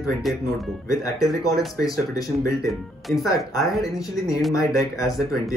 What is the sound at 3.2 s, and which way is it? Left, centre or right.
Speech, centre.